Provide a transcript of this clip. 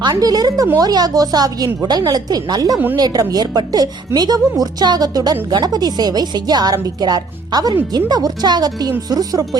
அன்றிலிருந்து மோரியா கோசாவியின் உடல் நலத்தில் நல்ல முன்னேற்றம் ஏற்பட்டு மிகவும் உற்சாகத்துடன் கணபதி சேவை செய்ய ஆரம்பிக்கிறார். அவரின் இந்த உற்சாகத்தையும் சுறுசுறுப்பையும்